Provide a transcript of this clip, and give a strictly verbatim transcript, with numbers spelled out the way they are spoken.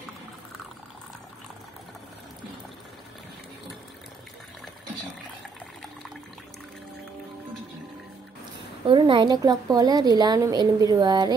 ஒரு நைன் ஓ கிளாக் போல் ரிலானும் எழும்பிடுவார்.